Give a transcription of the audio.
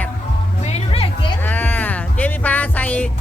เจ๊วิภาใส่